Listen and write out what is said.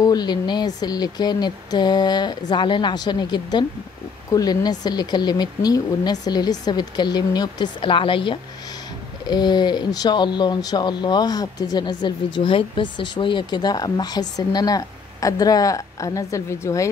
كل الناس اللي كانت زعلانة عشاني جدا، كل الناس اللي كلمتني والناس اللي لسه بتكلمني وبتسأل عليا. ان شاء الله ان شاء الله هبتدي انزل فيديوهات، بس شوية كده اما أحس ان أنا قادرة انزل فيديوهات.